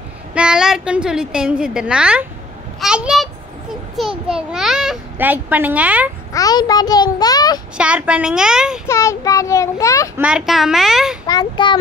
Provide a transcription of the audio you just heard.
நல்லா இருக்குன்னு சொல்லி தெரிஞ்சதுன்னா லைக் பண்ணுங்க, ஷேர் பண்ணுங்க, மறக்காம.